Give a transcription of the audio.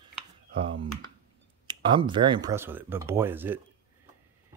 I'm very impressed with it, but boy, is it.